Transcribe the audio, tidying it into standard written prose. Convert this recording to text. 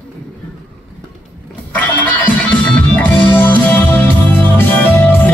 (no speech)